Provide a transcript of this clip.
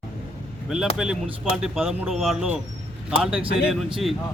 Bellampalli municipality 13వ వార్డులో Caltex area నుంచి